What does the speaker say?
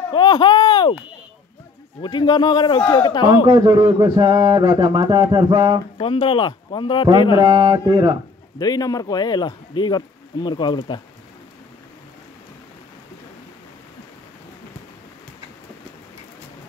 ओहो, भोटिङ गर्न नगरेर हो के हो त? अङ्क जोडिएको छ रतामाटातर्फ। 15 ल, 15 15-13। 2 नम्बरको है ल, 2 नम्बरको अग्रता।